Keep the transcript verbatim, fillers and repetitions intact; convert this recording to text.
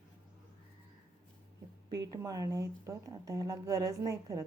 पीठ मळण्या इतपत. आता ह्याला गरज नाही खरं.